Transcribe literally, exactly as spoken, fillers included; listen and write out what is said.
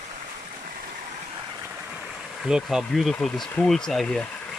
Look how beautiful these pools are here.